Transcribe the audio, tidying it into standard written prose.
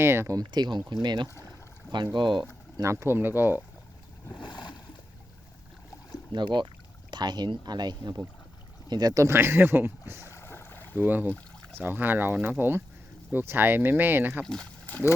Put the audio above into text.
นะผมที่ของคุณแม่เนาะ ควันก็น้ำท่วมแล้วก็ เราก็ถ่ายเห็นอะไรนะผม เห็นแต่ต้นไม้นะผม ดูนะผมเสาห้าเรานะผม ลูกชายแม่ๆนะครับดู